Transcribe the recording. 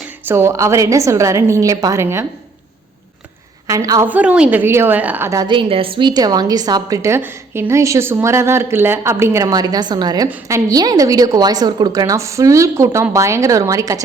So அவர் என்ன சொல்கிறாரு நீங்களே பாருங்கள். அண்ட் அவரும் இந்த வீடியோவை, அதாவது இந்த ஸ்வீட்டை வாங்கி சாப்பிட்டுட்டு என்ன இஷ்யூ சுமாராக தான் இருக்குல்ல அப்படிங்கிற மாதிரி தான் சொன்னார். அண்ட் ஏன் இந்த வீடியோக்கு வாய்ஸ் ஓவர் கொடுக்குறேன்னா, ஃபுல் கூட்டம், பயங்கர ஒரு மாதிரி கச்ச.